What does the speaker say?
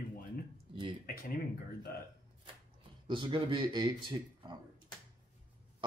One. Yeet. I can't even guard that. This is going to be 18. Oh.